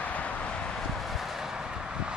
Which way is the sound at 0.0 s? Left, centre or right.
Left.